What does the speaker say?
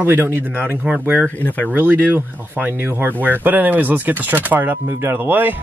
Probably don't need the mounting hardware, and if I really do, I'll find new hardware. But anyways, let's get this truck fired up and moved out of the way.